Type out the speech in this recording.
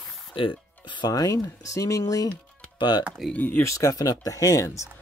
fine, seemingly, but you're scuffing up the hands.